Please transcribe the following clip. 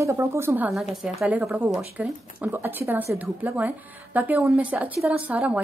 कपड़ों को संभालना कैसे है, पहले कपड़ों को वॉश करें, उनको अच्छी तरह से धूप लगवाएं ताकि उनमें से अच्छी तरह सारा।